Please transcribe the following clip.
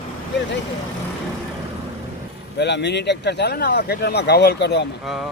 થઈ ગઈ. પેલા મિની ટ્રેક્ટર ચાલે ને આવા ખેતરમાં ઘાવલ કરવામાં.